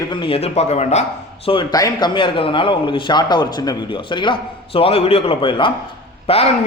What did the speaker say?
இருக்குன்னு நீங்கள் எதிர்பார்க்க வேண்டாம். ஸோ டைம் கம்மியாக இருக்கிறதுனால உங்களுக்கு ஷார்ட்டாக ஒரு சின்ன வீடியோ, சரிங்களா? ஸோ வாங்க வீடியோக்குள்ளே போயிடலாம். பேரன்.